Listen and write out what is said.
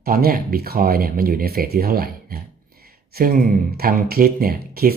ตอนเนี้ย Bitcoin เนี่ยมันอยู่ในเฟสที่เท่าไหร่นะ ซึ่งทาง Kit เนี่ย Kit